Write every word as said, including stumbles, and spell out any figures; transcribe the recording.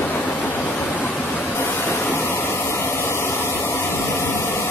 (no speech)